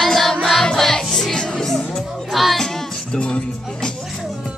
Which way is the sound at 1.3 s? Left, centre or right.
Centre.